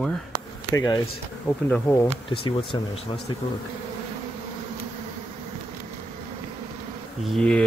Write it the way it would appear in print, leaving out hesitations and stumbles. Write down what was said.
Okay guys, opened a hole to see what's in there, so let's take a look. Yeah.